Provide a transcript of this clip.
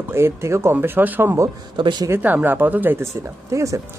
এর থেকেও কম বেশ হওয়া সম্ভব, তবে সেক্ষেত্রে আমরা আপাতত যাইতেছি না, ঠিক আছে।